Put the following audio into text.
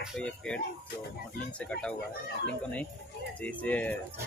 तो ये पेड़ जो मॉडलिंग से कटा हुआ है, मॉडलिंग तो नहीं, जैसे।